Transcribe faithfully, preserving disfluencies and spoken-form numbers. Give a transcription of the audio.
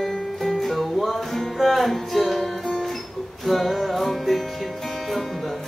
ตั้งแต่วันแรกเจอ ก็เพลอเอาไปคิดละเมอ